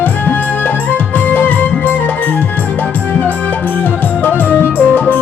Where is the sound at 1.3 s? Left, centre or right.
Left.